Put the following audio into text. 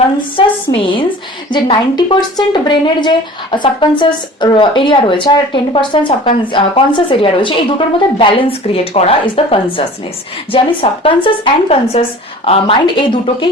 Conscious means যে 90% ব্রেনের যে সাবকনসিয়াস এরিয়া রয়েছে আর 10% কনসাস এরিয়া রয়েছে, এই দুটোর মধ্যে ব্যালেন্স ক্রিয়েট করা is the consciousness. যে আমি subconscious and conscious mind এই দুটোকে।